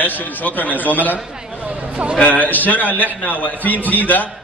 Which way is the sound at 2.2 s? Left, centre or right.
Left.